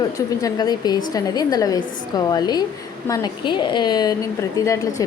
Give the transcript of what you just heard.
చూపించాను కదా, ఈ పేస్ట్ అనేది ఇందులో వేసుకోవాలి. మనకి నేను ప్రతి దాంట్లో.